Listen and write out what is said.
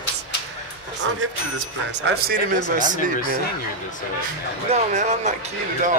I'm hip to this place. I've seen him in my sleep, I've never man. seen you this way, man. No, man, I'm not keen at all.